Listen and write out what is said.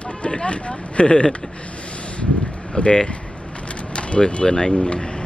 Ok. Ui, vườn anh.